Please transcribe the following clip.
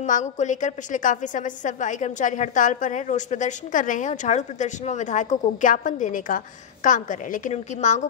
मांगों को लेकर पिछले काफी समय से सफाई कर्मचारी हड़ताल पर है, रोष प्रदर्शन कर रहे हैं और झाड़ू प्रदर्शन में विधायकों को ज्ञापन देने का काम कर रहे हैं, लेकिन उनकी मांगों।